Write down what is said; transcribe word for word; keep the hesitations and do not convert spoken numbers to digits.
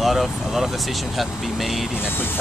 A lot of a lot of decisions had to be made in a quick.